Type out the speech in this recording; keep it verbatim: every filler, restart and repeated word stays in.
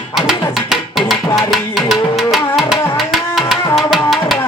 அவிநாசி கெட்டிக்காரி. வாராளா.